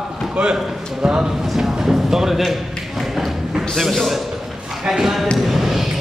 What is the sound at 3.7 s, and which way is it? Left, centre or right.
Speech, centre.